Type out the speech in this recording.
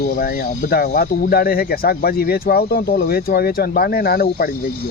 હવે અહીંયા બધા વાતો ઉડાડે છે કે શાકભાજી વેચવા આવતો ને તો ઓલો વેચવા વેચવાને બાને ને આને ઉપાડીને વહી ગયો.